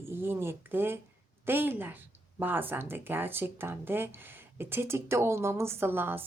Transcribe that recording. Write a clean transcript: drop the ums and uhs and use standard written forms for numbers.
İyi niyetli değiller. Bazen de gerçekten de tetikte olmamız da lazım.